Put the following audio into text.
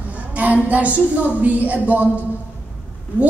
And there should not be a bond.